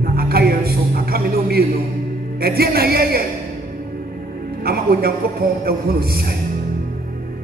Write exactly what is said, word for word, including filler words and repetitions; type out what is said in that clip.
Na aka yɛn nso, aka me ne mmienu. Ɛdeɛ na yɛyɛ ama Onyankopɔn ahunu sɛ.